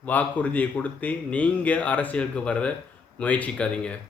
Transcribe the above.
வாக்குறுதியை கொடுத்து நீங்கள் அரசியலுக்கு வரத முயற்சிக்காதீங்க.